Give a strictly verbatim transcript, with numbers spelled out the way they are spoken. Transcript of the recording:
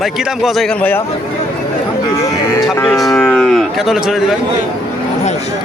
ভাই কি দাম কত এখান ভাইয়া? ছাব্বিশ। কত হলে ছেড়ে দিবেন?